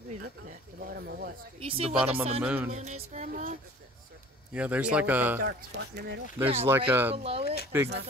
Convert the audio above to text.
What are you looking at? The bottom of what? You see the bottom of the moon. Is, Grandma? Yeah, there's like a dark spot in the middle. There's like a below it, big.